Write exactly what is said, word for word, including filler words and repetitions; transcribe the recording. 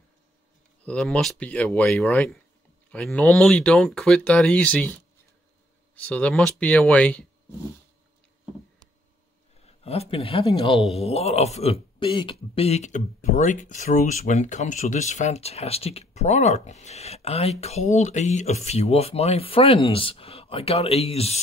There must be a way, right? I normally don't quit that easy. So there must be a way. I've been having a lot of uh, big, big breakthroughs when it comes to this fantastic product. I called a, a few of my friends. I got a